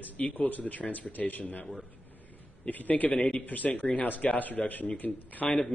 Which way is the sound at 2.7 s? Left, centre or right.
Left.